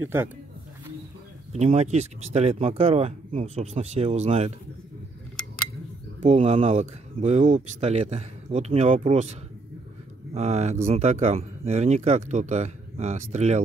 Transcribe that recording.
Итак, пневматический пистолет Макарова, ну, собственно, все его знают. Полный аналог боевого пистолета. Вот у меня вопрос к знатокам. Наверняка кто-то стрелял.